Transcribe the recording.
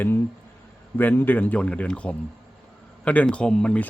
เว้นเดือนยนต์กับเดือนคม ถ้าเดือนคมมันมี